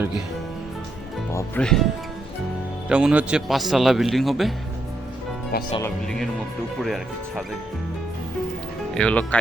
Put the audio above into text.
আর কি। বাপরে, এটা মনে হচ্ছে পাঁচতলা বিল্ডিং হবে। পাঁচতলা বিল্ডিংয়ের মধ্যে উপরে আর কি ছাদে। এ হলো।